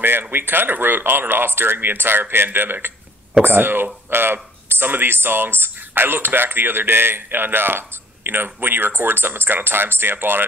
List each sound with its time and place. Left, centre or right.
0.0 s speech: right